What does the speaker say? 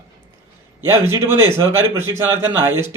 या व्हिजिटमध्ये सहकारी प्रशिक्षणार्थ्यांना एस.